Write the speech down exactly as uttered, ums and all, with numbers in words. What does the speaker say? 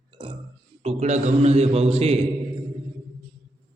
ટુકડા ઘઉંના જે ભાવ છે.